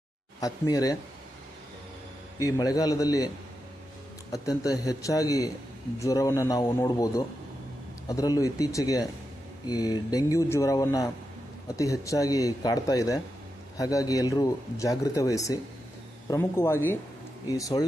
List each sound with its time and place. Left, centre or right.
0.3 s speech: centre
2.4 s speech: centre
4.3 s speech: centre